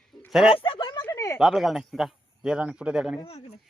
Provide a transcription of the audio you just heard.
సరే, లోపలికి వెళ్ళండి ఇంకా తీయడానికి, ఫోటో తీయడానికి.